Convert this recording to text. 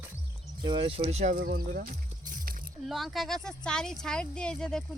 এবারে সরিষা হবে বন্ধুরা। লঙ্কা গাছের চারি সাইড দিয়ে যে দেখুন।